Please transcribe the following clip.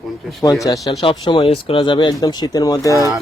50 Real. সব সময় use করা যাবে, একদম শীতের মধ্যে।